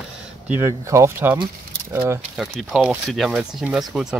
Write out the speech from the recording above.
Die wir gekauft haben. Ja, okay, die Powerbox hier, die haben wir jetzt nicht im Moers geholt, sondern